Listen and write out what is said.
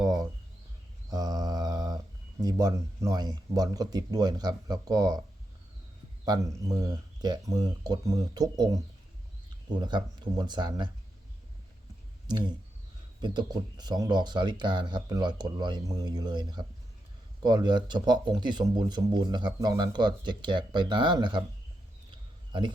มีบอลหน่อยบอลก็ติดด้วยนะครับ แล้วก็ ปั้นมือแกะมือกดมือทุกองค์ ดูนะครับทุกมวลสารนะ นี่ เป็นตะกรุดสองดอกสาลิกานะครับ เป็นรอยกดรอยมืออยู่เลยนะครับ ก็เหลือเฉพาะองค์ที่สมบูรณ์สมบูรณ์นะครับ นอกนั้นก็จะแจกไปนานนะครับ อันนี้